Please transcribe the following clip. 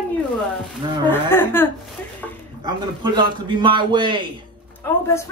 You. All right. I'm gonna put it on to be my way. Oh, best friend.